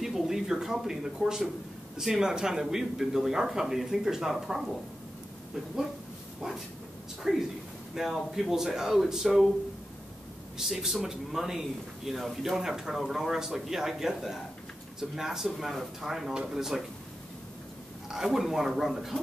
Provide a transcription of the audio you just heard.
People leave your company in the course of the same amount of time that we've been building our company and think there's not a problem. Like, what? What? It's crazy. Now, people will say, oh, it's so, you save so much money, you know, if you don't have turnover and all the rest. Like, yeah, I get that. It's a massive amount of time and all that, but it's like, I wouldn't want to run the company.